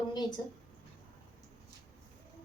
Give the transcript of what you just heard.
करून घ्यायचं.